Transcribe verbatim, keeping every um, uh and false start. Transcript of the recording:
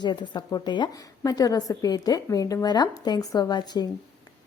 ചെയ്ത് സപ്പോർട്ട് ചെയ്യുക. മറ്റൊരു റെസിപ്പിയായിട്ട് വീണ്ടും വരാം. Thanks for watching.